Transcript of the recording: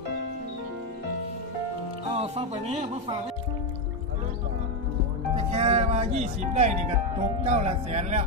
เอาฝากไปนี้มาฝาก แค่ว่า20ไร่นี่ก็ตกเจ้าละแสนแล้ว